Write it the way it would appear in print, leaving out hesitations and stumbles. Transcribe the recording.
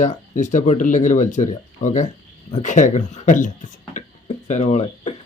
ഇഷ്ടപ്പെട്ടില്ലെങ്കിൽ വലിച്ചെറിയാം. ഓക്കെ, കേൾക്കണം വല്ലാത്ത സ്ഥലമോളെ.